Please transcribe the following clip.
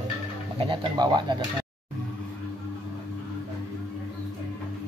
Makanya ten bawa dadosnya.